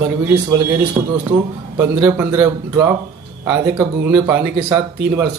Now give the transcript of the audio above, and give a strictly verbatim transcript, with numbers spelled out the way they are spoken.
Berberis vulgaris को दोस्तों पंद्रह पंद्रह ड्रॉप आधे कप गुनगुने पानी के साथ तीन बार।